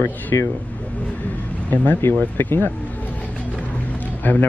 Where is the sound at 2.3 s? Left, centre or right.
Left.